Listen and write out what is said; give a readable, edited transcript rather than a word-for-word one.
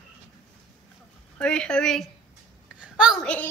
Hurry, hurry. Oh,